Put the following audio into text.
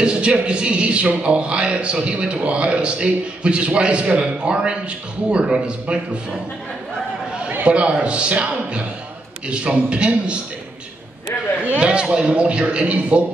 This is Jeff Kazee. He's from Ohio, so he went to Ohio State, which is why he's got an orange cord on his microphone. But our sound guy is from Penn State. Yeah. That's why you won't hear any vocal.